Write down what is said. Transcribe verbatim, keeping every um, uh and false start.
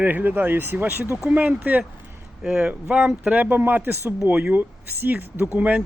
Переглядає всі ваші документи. Е, Вам треба мати з собою всіх документів.